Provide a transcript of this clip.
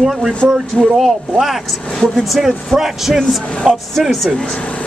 Weren't referred to at all. Blacks were considered fractions of citizens.